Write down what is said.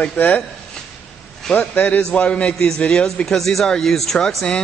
Like that. But that is why we make these videos, because these are used trucks and